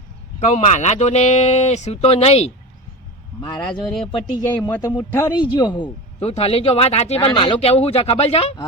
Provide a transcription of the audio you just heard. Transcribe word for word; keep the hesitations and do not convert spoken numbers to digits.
કહું માલા જોને શું તો નહીં. મારા જોડે પટી જાય, એમાં તો હું ઠરી ગયો હું. તું થલી જો વાત સાચી, પણ મારું કેવું શું છે ખબર છે?